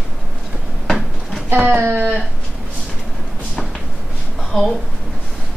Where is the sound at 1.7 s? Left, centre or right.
Right.